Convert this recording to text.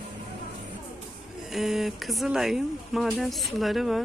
Kızılay'ın maden suları var.